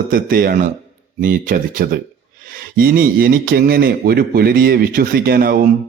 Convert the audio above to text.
ത്തെയാണ് നീ ചതിച്ചത്. ഇനി എനിക്കെങ്ങനെ ഒരു പുലരിയെ വിശ്വസിക്കാനാവും?